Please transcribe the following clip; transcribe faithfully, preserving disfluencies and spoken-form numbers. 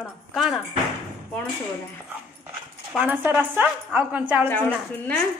କଣ? ପଣସ ବରା। ପଣସ ରସ ଆଉ କଣ? ଚାଉଳ ଚୁନା। ଚୁନା।